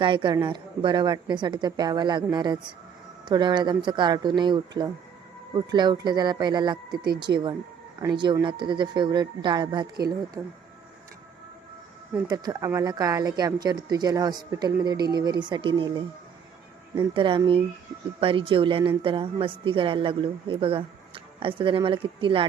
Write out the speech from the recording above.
काय करणार, बरं वाटण्यासाठी तर प्यावं लागणारच. थोड्या वेळात आमचं कार्टूनही उठलं. उठल्या उठल्या त्याला पहिला लागते ते जेवण आणि जेवणात तर त्याचं फेवरेट डाळ भात केलं होतं. नंतर आम्हाला कळालं की आमच्या ऋतुजाला हॉस्पिटलमध्ये डिलिव्हरीसाठी नेलं आहे. नंतर आम्ही दुपारी जेवल्यानंतर मस्ती करायला लागलो. हे बघा, आज तर त्याने मला किती लाड.